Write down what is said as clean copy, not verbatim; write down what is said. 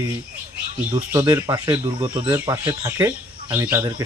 এই দুস্থদের পাশে, দুর্গতদের পাশে থাকে, আমি তাদেরকে।